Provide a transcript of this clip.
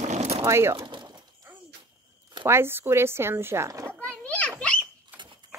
Olha aí, ó. Quase escurecendo já.